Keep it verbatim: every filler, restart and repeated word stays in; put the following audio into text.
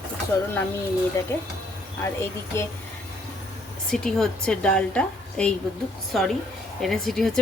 চলো নামিয়ে নিই এটাকে। আর এইদিকে সিটি হচ্ছে ডালটা, এই সরি, এটা সিটি হচ্ছে।